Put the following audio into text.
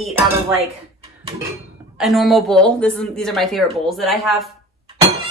Eat out of like a normal bowl. These are my favorite bowls that I have.